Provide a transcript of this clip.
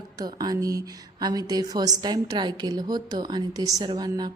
आणि आम्ही ते first time try केलं होतं आणि ते सर्वांना.